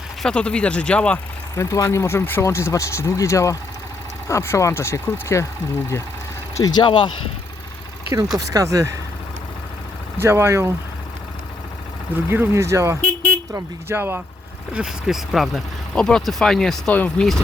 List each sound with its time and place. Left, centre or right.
0.2 s speech: centre
1.5 s speech: left
6.6 s speech: left
8.5 s speech: right
10.2 s speech: right
12.1 s speech: right
14.8 s speech: centre
15.9 s speech: centre